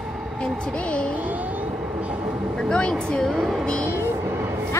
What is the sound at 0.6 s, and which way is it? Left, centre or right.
Speech, centre.